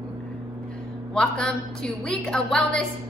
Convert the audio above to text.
Welcome to Week of Wellness.